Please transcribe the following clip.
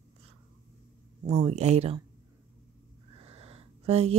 when we ate them. But